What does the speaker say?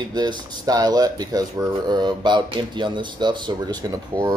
This stylet because we're about empty on this stuff, so we're just going to pour